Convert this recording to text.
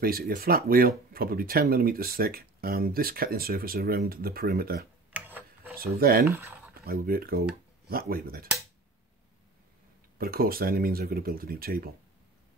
Basically a flat wheel, probably 10 millimeters thick, and this cutting surface around the perimeter. So then I will be able to go that way with it. But of course then it means I've got to build a new table.